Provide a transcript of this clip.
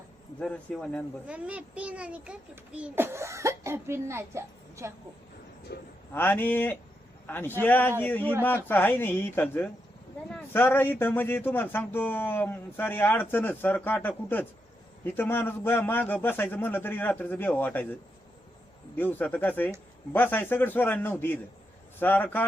जरा शिवानी आण बरं. मम्मी, पिन आणि कर की पिन. पिन नाही, चाकू. आणि ह्या जी ही मागचं आहे ना, ही इथलचं सर इथं म्हणजे तुम्हाला सांगतो, सारी अडचणच, सर काटा कुठंच. इथं माणूस माग बसायचं म्हणलं तरी रात्रीचं बेव वाटायचं. दिवसा तर कसं आहे, बसायचं सगळं स्वरांनी नव्हती इथं सारखा.